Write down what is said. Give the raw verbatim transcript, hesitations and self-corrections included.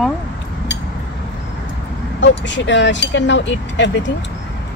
Oh, she, uh, she can now eat everything.